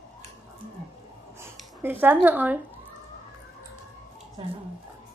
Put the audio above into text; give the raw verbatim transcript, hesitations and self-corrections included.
Di sana all. Sana all.